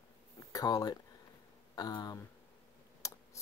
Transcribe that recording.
call it.